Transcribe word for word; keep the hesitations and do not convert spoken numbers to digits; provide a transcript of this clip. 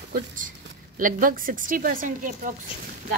कुछ लगभग sixty percent के अप्रॉक्स।